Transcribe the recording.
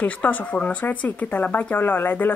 Κλειστός ο φούρνος, έτσι, και τα λαμπάκια όλα όλα εντελώς.